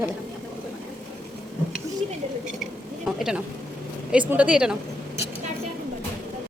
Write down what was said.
হবে। এটা নাও, এই স্পুনটা দিয়ে এটা নাও।